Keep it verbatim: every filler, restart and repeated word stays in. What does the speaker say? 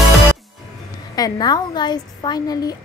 And now guys, finally.